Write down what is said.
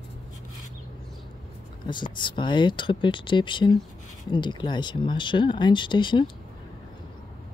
Also zwei Trippelstäbchen in die gleiche Masche einstechen.